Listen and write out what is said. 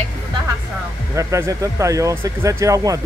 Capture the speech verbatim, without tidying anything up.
Técnico da ração. O representante tá aí, ó. Se você quiser tirar alguma dúvida.